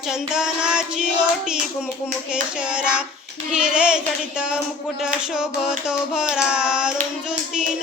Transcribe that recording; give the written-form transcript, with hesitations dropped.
चंदनाची ओटी कुमकुम केशरा, हिरे जडित मुकुट शोभतो भरा, रुंजुंती.